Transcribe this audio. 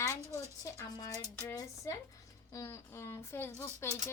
And হচ্ছে আমার ড্রেসের ফেসবুক পেজে।